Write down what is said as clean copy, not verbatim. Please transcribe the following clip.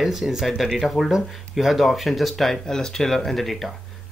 Inside the data folder, you have the option, just type lstrailer and the data.